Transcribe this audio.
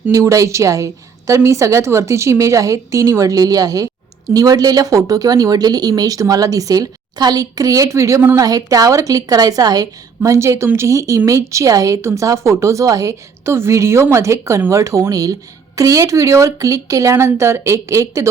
निवडायची आहे. तर मी सगळ्यात वरतीची इमेज आहे ती निवडलेली आहे. निवडलेला फोटो किंवा निवडलेली इमेज तुम्हाला दिसेल. खाली क्रिएट व्हिडिओ म्हणून आहे, त्यावर क्लिक करायचं आहे. म्हणजे तुमची ही इमेज जी आहे, तुमचा हा फोटो जो आहे तो व्हिडिओमध्ये कन्वर्ट होऊन येईल. क्रिएट व्हिडिओवर क्लिक केल्यानंतर 1 ते